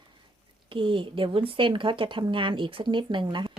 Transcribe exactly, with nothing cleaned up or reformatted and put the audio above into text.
กี้เดี๋ยววุ้นเส้นเขาจะทำงานอีกสักนิดนึงนะคะ